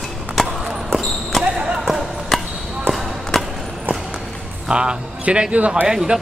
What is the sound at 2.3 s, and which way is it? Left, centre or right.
Basketball bounce, centre.